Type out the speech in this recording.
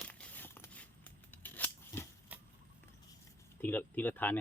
ทิ้งละฐาน